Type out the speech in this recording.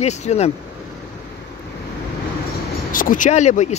Естественно, скучали бы и.